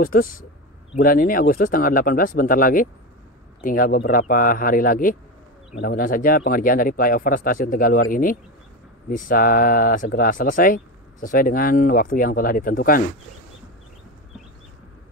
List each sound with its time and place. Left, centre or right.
0.0 s speech: left